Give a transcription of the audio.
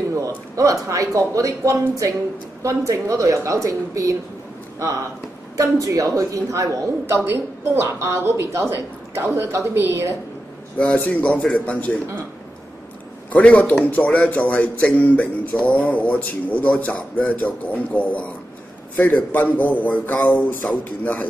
喎。咁啊，泰國嗰啲軍政嗰度又搞政變啊，跟住又去見泰王，究竟東南亞嗰邊搞啲咩咧？先講菲律賓先。佢呢個動作咧，就係證明咗我前好多集咧就講過話，菲律賓嗰個外交手段咧係。